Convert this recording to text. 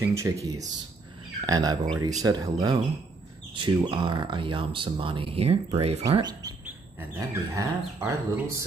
Chickies. And I've already said hello to our Ayam Cemani here, Braveheart. And then we have our little